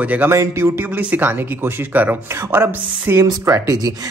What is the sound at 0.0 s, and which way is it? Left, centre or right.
Speech, right.